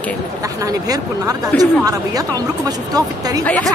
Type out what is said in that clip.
كامل. ده إحنا هنبهركم النهارده، هتشوفوا عربيات عمركم ما شفتوها في التاريخ. اي حاجة.